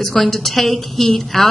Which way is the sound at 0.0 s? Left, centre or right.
Centre.